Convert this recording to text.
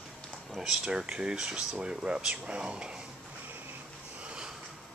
Nice staircase, just the way it wraps around.